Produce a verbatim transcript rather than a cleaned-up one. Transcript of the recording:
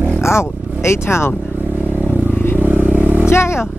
Out, A-Town. Yeah.